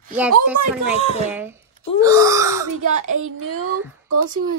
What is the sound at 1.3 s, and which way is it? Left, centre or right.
A child's voice, centre.